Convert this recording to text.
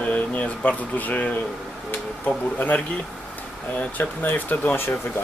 Nie jest bardzo duży pobór energii cieplnej, wtedy on się wygasi.